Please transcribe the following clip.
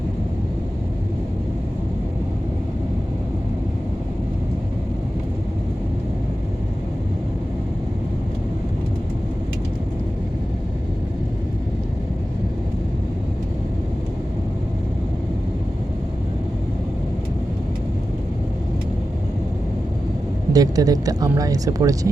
দেখতে দেখতে আমরা এসে পড়েছি।